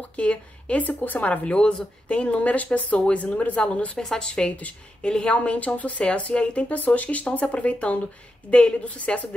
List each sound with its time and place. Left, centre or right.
0.1 s speech: left
0.8 s a woman's voice: left
1.2 s speech: left
3.9 s a woman's voice: centre
6.7 s a woman's voice: left